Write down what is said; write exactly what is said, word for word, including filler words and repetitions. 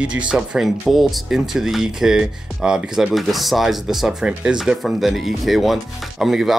E G subframe bolts into the E K uh, because I believe the size of the subframe is different than the E K one. I'm gonna give